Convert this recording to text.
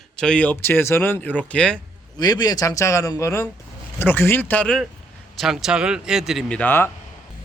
저희 업체에서는 이렇게 외부에 장착하는 거는 이렇게 휠타를 장착을 해드립니다.